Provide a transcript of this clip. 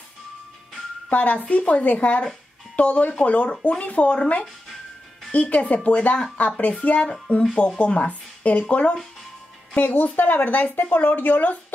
Para así pues dejar todo el color uniforme y que se pueda apreciar un poco más el color. Me gusta la verdad este color, yo los